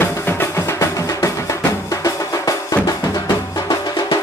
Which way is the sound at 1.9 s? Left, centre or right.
Left.